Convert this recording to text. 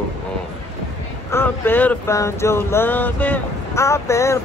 I better find your loving. I better.